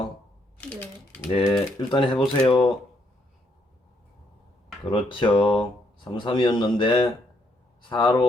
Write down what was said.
네. 네, 일단 해보세요. 그렇죠. 3, 3이었는데 4로.